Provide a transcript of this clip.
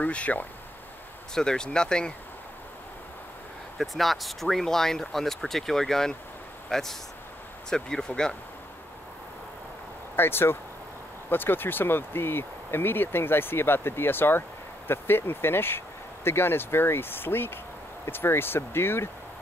Showing. So there's nothing that's not streamlined on this particular gun. It's a beautiful gun. All right, so let's go through some of the immediate things I see about the DSR. The fit and finish. The gun is very sleek. It's very subdued.